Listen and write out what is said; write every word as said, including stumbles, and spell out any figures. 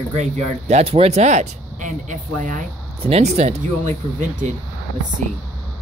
Graveyard. That's where it's at. And F Y I, It's an instant. You, you only prevented, let's see.